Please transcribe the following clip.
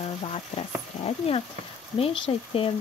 Vatra srednja. Mešajte.